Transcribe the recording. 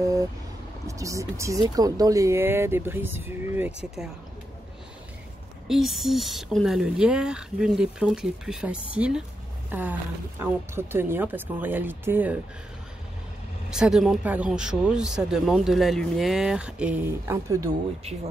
Utilisé dans les haies, des brises-vues, etc. Ici, on a le lierre, l'une des plantes les plus faciles à entretenir parce qu'en réalité, ça demande pas grand-chose. Ça demande de la lumière et un peu d'eau. Et puis voilà.